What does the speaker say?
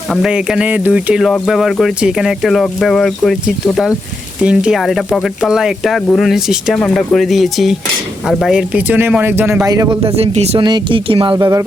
আমরা এখানে দুইটি লক ব্যবহার করেছি, এখানে একটা লক ব্যবহার করেছি, টোটাল তিনটি। আর এটা পকেট পাল্লা, একটা গুরুনি সিস্টেম আমরা করে দিয়েছি। আর বাইরের পিছনে অনেকজনে বাইরে বলতেছেন পিছনে কি কি মাল ব্যবহার।